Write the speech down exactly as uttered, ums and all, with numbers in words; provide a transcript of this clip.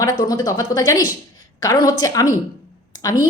আর তোর মধ্যে তফাৎ কোথায় জানিস? কারণ হচ্ছে আমি আমি।